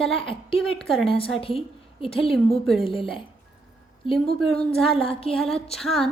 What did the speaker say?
त्याला ॲक्टिवेट करण्यासाठी इथे लिंबू पिळलेला आहे. लिंबू पिळून झाला की ह्याला छान.